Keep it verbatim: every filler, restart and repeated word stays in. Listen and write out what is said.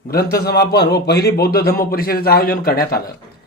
ग्रंथ समापन व पहिली बौद्ध धम्म परिषदेचं आयोजन करण्यात आलं.